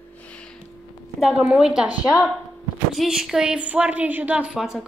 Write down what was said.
Dacă mă uit așa, zici că e foarte ciudat față.